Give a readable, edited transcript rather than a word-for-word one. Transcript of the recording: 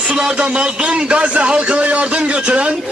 Sularda mazlum Gazze halkına yardım götüren.